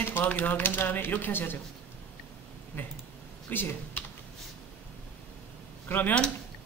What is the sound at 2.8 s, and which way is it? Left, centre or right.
Speech, left.